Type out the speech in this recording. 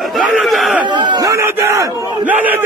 Nerede? Nerede? Nerede?